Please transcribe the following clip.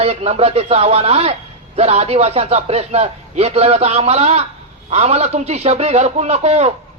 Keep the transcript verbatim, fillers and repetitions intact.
एक नम्रतेचं आव्हान आहे, जर आदिवासींचा प्रश्न एकलव्याचा, आम्हाला आम्हाला तुमची शबरी घरकुल नको.